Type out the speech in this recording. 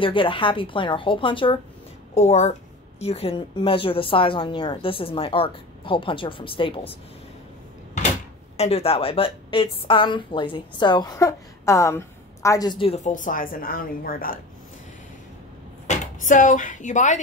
Either get a Happy Planner hole puncher, or you can measure the size on your, this is my ARC hole puncher from Staples, and do it that way. But it's, I'm lazy, so I just do the full size and I don't even worry about it. So you buy